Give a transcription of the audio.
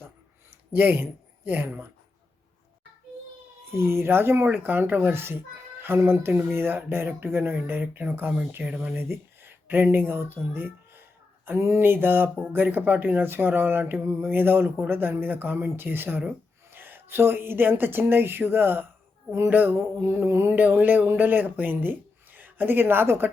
జై హింద్, జై హనుమాన్. ఈ రాజమౌళి కాంట్రవర్సీ, హనుమంతుని మీద డైరెక్ట్గానో ఇండైరెక్ట్గానో కామెంట్ చేయడం అనేది ట్రెండింగ్ అవుతుంది. అన్ని దాదాపు గరికపాటి నరసింహారావు లాంటి మేధావులు కూడా దాని మీద కామెంట్ చేశారు. సో ఇది అంత చిన్న ఇష్యూగా ఉండలేకపోయింది. అందుకే నాది ఒకటి.